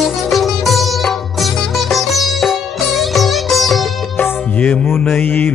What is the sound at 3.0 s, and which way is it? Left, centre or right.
Music, centre.